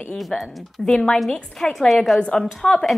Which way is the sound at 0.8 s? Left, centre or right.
Centre.